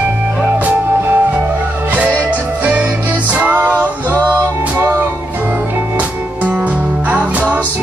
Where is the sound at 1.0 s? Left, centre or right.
Right.